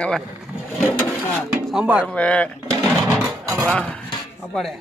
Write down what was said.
சாம்பார், அப்புறம் சாப்பாடு.